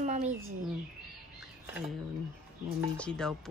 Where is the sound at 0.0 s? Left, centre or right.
Centre.